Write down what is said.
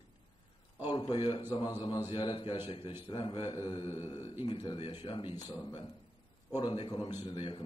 Avrupa'yı zaman zaman ziyaret gerçekleştiren ve İngiltere'de yaşayan bir insanım ben. Oranın ekonomisini de yakından.